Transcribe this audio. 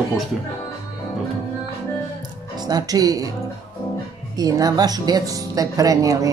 Poštujem. Znači, i na vašu djecu ste prenijeli.